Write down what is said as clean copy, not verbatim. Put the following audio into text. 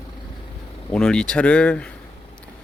오늘 이 차를